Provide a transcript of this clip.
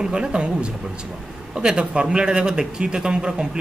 କଲେ ତୁମକୁ ବୁଝା ପଡ଼ିଯିବ। ଓକେ, ତ ଫର୍ମୁଲାଟା ଦେଖ, ଦେଖିକି ତ ତୁମ ପୁରା କମ୍ପ୍ଲିଟ୍।